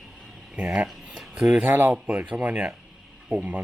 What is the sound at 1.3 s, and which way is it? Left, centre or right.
Speech, centre.